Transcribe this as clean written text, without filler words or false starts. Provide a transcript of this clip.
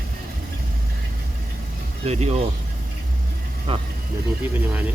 Radio อ่ะ เดี๋ยวดูที่เป็นยังไงเนี่ย